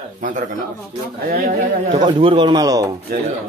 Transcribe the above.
Mantar kena. Ayo ayo ayo. Joko dhuwur kono malo. Ya.